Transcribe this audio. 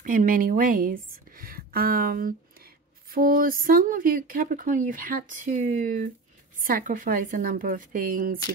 In many ways. For some of you, Capricorn, you've had to sacrifice a number of things.